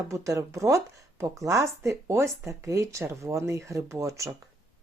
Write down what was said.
Бутерброд покласти ось такий червоний грибочок.